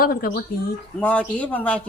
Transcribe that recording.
เพิ่นก็บ่ตี บ่ตีเพิ่นว่า